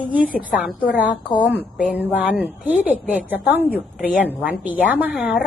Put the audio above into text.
23 ตุลาคมเป็นวันที่เด็กๆจะต้องหยุดเรียนวันปิยมหา